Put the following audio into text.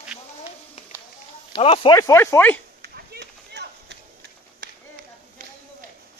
Olha lá, foi, foi, foi.